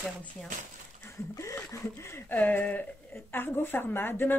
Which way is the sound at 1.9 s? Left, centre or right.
Left.